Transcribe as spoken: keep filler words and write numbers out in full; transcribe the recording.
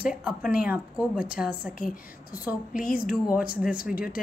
से अपने आप को बचा सकें। तो so please do watch this video.